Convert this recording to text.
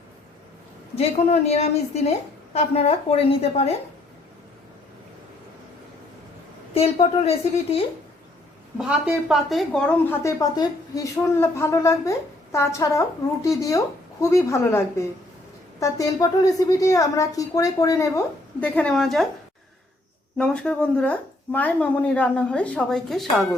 যে কোনো নিরামিষ দিনে আপনারা করে নিতে পারেন। তেল পটল রেসিপিটি ভাতের পাতে, গরম ভাতের পাতে ভীষণ ভালো লাগবে। তাছাড়াও রুটি দিয়েও খুবই ভালো লাগবে। তা তেল পটল রেসিপিটি আমরা কি করে করে নেব দেখে নেওয়া যাক। নমস্কার বন্ধুরা, মায়ের মামনি রান্নাঘরে সবাইকে স্বাগত।